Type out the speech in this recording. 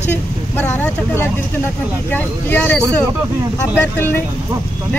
మరి అరాచకాలకు దిగుతున్నటువంటి టీఆర్ఎస్ అభ్యర్థుల్ని.